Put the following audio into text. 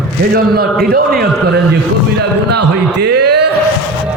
এই জন্য এটাও নিয়ত করেন যে কবিরা গুনাহ হইতে।